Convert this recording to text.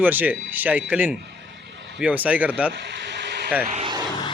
वर्षे सायकलिन व्यवसाय करतात काय.